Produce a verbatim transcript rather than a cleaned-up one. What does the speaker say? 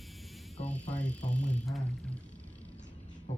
กองไฟสองหมื่นห้า